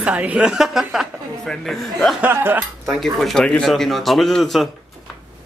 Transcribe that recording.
Sorry. Offended. Thank you for shopping Thank you, sir. How much is it, sir?